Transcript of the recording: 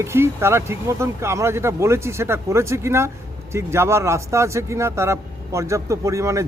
দেখি তারা ঠিক মতন আমরা যেটা বলেছি সেটা করেছে কিনা, ঠিক যাবার রাস্তা আছে কিনা, তারা পর্যাপ্ত পরিমাণে।